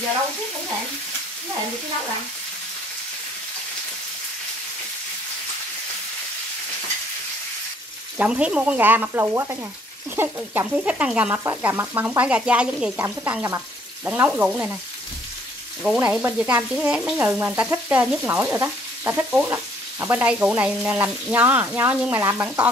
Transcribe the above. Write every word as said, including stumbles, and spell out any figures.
Giờ đâu thấy không thèm, không thèm gì chứ nấu làm. Chồng thấy mua con gà mập lù á cả nhà. Chồng thấy thích ăn gà mập á, gà mập mà không phải gà cha giống gì, chồng thích ăn gà mập. Đặng nấu rượu này nè. Rượu này bên Việt Nam chỉ thấy mấy người mà người ta thích nhức mỏi rồi đó, ta thích uống lắm. Ở bên đây rượu này làm nho, nho nhưng mà làm bằng con.